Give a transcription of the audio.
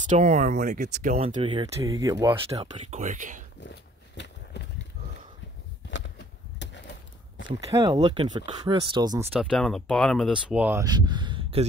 Storm, when it gets going through here too, you get washed out pretty quick. So I'm kind of looking for crystals and stuff down on the bottom of this wash, because